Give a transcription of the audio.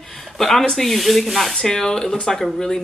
But honestly, you really cannot tell. It looks like a really